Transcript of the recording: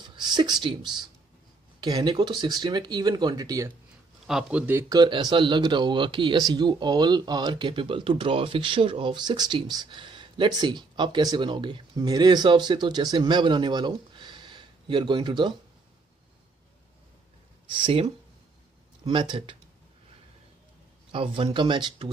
6 teams. कहने को तो 6 टीम एक इवन क्वांटिटी है, आपको देखकर ऐसा लग रहा होगा कि yes you all are capable to draw a fixture of 6 teams. Let's see आप कैसे बनाओगे। मेरे हिसाब से तो जैसे मैं बनाने वाला हूँ, you are going to the same method. आप 1 का मैच 2।